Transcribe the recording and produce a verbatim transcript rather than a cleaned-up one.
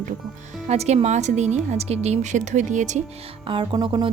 টুকু। আজকে মাছ দিইনি, আজকে ডিম সেদ্ধই দিয়েছি। আর কোনো কোনো।